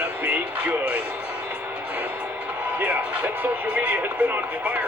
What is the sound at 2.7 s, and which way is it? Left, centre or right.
Speech, right.